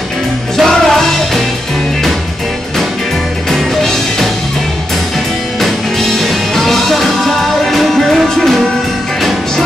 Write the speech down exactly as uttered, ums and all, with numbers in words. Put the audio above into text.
It's alright. I'm tired of grilled cheese.